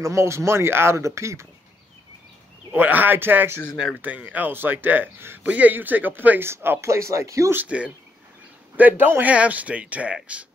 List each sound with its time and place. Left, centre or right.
0.0 s speech: right
2.7 s speech: right
7.5 s speech: centre